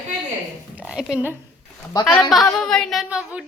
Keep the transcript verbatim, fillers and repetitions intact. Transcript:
అయిపోయిందా? అలా బాబా పోయిండని మా.